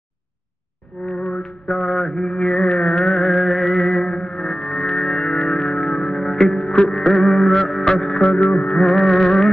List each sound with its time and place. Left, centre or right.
1.0 s music: centre
1.7 s mantra: centre
6.7 s music: left
8.2 s music: left
8.7 s music: centre